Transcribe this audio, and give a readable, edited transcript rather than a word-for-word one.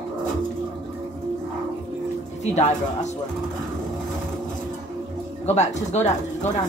If you die, bro, I swear. Go back. Just go down. Just go down.